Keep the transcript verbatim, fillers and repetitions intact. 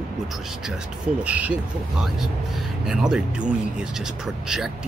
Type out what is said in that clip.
Which was just full of shit, full of lies. And all they're doing is just projecting.